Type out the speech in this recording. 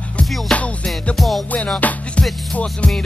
Refuse losing, the born winner. This bitch is forcing me to.